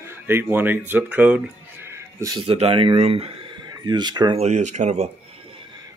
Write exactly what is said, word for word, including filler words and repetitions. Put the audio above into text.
eight one eight zip code. This is the dining room used currently as kind of a